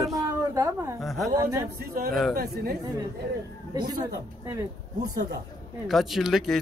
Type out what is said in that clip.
Ama orada ama. Ama hocam siz öğretmensiniz. Evet. Bursa'da mı? Evet. Bursa'da. Kaç yıllık?